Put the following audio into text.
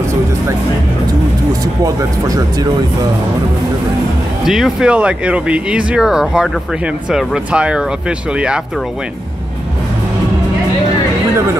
So just like to support that for sure. Tito is one of my favorites. Do you feel like it'll be easier or harder for him to retire officially after a win? We never know.